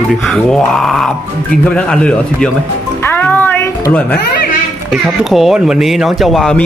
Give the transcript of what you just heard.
ดูดิว้าวกินเข้าไปทั้งอันเลยเหรอทีเดียวไหม อร่อย อร่อยไหมสวัสดีครับทุกคนวันนี้น้องจาวามี